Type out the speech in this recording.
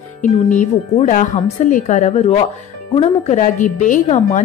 ಇನ್ನು ನೀವು ಕೂಡ ಹಂಸಲೇಖರವರು ಗುಣಮುಖರಾಗಿ ಬೇಗ.